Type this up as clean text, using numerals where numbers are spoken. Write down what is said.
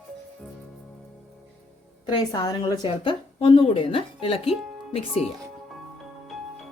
ഇത്രയും സാധനങ്ങൾ ചേർത്ത് ഒന്നുകൂടി ഒന്ന് ഇളക്കി മിക്സ് ചെയ്യാം.